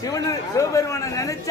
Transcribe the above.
சிவபெருமானை நினைச்ச.